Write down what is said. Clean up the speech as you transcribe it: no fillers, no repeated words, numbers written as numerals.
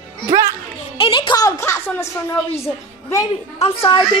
Bruh, and they called cops on us for no reason. Baby, I'm sorry.